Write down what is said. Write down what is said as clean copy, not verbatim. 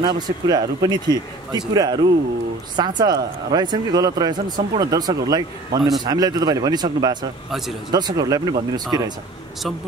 अनावश्यक कुराहरू पनि थिए, ती कुराहरू साँचा रहेछन् कि गलत रहेछन् सम्पूर्ण दर्शकहरूलाई भनिदिनुहोस्। हामीलाई त तपाईँले भनिसक्नु भएको छ, हजुर, दर्शकहरूलाई पनि भनिदिनुहोस् के रहेछ। सम्पूर्ण।